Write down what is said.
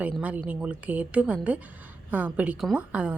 இந்த மாதிரி உங்களுக்கு எது வந்து பிடிக்குமோ அதை.